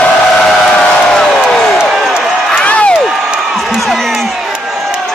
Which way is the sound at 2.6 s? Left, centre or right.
Left.